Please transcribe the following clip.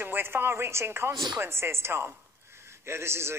With far-reaching consequences, Tom. Yeah, this is a